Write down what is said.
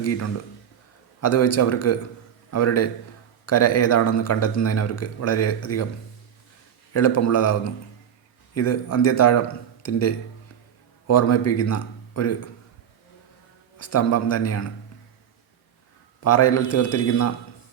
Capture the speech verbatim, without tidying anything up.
നൽകിയിട്ടുണ്ട്. അത് വെച്ച് അവർക്ക് അവരുടെ കര ഏതാണെന്ന് കണ്ടെത്തുന്നതിന് അവർക്ക് വളരെയധികം എളുപ്പമുള്ളതാകുന്നു. ഇത് അന്ത്യത്താഴത്തിന്റെ ഓർമ്മിപ്പിക്കുന്ന ഒരു സ്തംഭം തന്നെയാണ്. പാറയിൽ തീർത്തിരിക്കുന്ന.